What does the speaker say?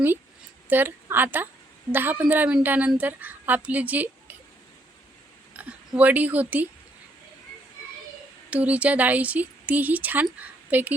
मी. तर आता 10-15 मिनटानंतर आपली जी वडी होती तुरीच्या डाळीची तीही छानपैकी.